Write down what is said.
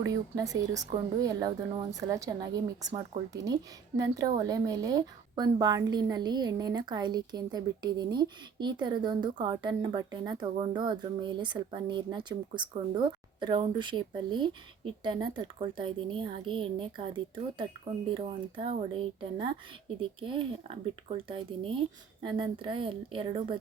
ಪುಡಿ ಉಪ್ಪನ್ನ ಸೇರಿಸ್ಕೊಂಡು ಎಲ್ಲದನ್ನು ಒಂದು ಸಲ ಚೆನ್ನಾಗಿ ಮಿಕ್ಸ್ ಮಾಡ್ಕೊಳ್ತೀನಿ. ನಂತರ ಒಲೆ ಮೇಲೆ ಒಂದು ಬಾಣಲಿನಲ್ಲಿ ಎಣ್ಣೆನ ಕಾಯಲಿಕ್ಕೆ ಅಂತ ಬಿಟ್ಟಿದ್ದೀನಿ. ಈ ಥರದೊಂದು ಕಾಟನ್ ಬಟ್ಟೆನ ತಗೊಂಡು ಅದ್ರ ಮೇಲೆ ಸ್ವಲ್ಪ ನೀರನ್ನ ಚಿಮುಕಿಸ್ಕೊಂಡು ರೌಂಡು ಶೇಪಲ್ಲಿ ಹಿಟ್ಟನ್ನು ತಟ್ಕೊಳ್ತಾ ಇದ್ದೀನಿ. ಹಾಗೆ ಎಣ್ಣೆ ಕಾದಿತ್ತು, ತಟ್ಕೊಂಡಿರೋ ಅಂಥ ವಡೆ ಹಿಟ್ಟನ್ನು ಇದಕ್ಕೆ ಬಿಟ್ಕೊಳ್ತಾ ಇದ್ದೀನಿ. ನಂತರ ಎರಡು.